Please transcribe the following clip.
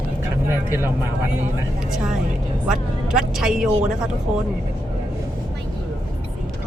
ครั้งแรกที่เรามาวัดนี้นะ ใช่ วัดชัยโยนะคะทุกคน